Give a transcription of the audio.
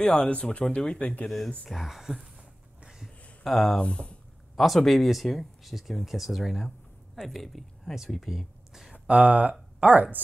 Be honest, which one do we think it is? God. Also, baby is here. She's giving kisses right now. Hi, baby. Hi, sweet pea. All right.